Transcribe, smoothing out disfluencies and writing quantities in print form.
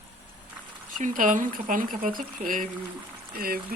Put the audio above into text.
Şimdi tavamın kapağını kapatıp bu